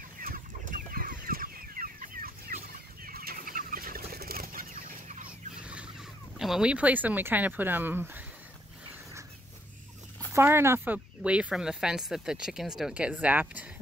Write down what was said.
And when we place them, we kind of put them far enough away from the fence that the chickens don't get zapped.